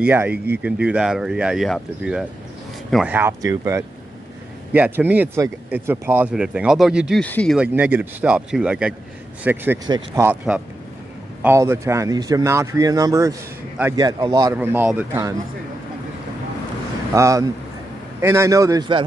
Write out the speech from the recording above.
Yeah, you can do that, or yeah, you have to do that. You don't have to, but yeah, to me, it's like, it's a positive thing. Although you do see like negative stuff too, like 666 pops up all the time. These gematria numbers, I get a lot of them all the time. And I know there's that